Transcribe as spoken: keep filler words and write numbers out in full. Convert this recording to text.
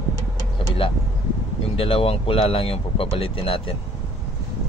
Kabila. Yung dalawang pula lang yung pagpapalitin natin.